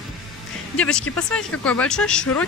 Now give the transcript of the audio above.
Девочки, посмотрите, какой большой широкий.